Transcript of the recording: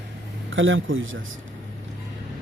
Kalem koyacağız.